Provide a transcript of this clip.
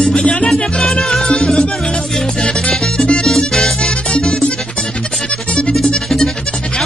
Mañana temprano, yo lo espero en la fiesta.